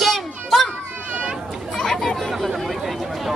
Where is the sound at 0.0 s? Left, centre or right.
Centre.